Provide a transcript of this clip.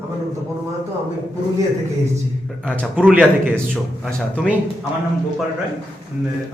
আমার নাম তপন মাহাতো, আমি পুরুলিয়া থেকে এসেছি। আচ্ছা, পুরুলিয়া থেকে এসছো। আচ্ছা, তুমি? আমার নাম গোপাল রায়।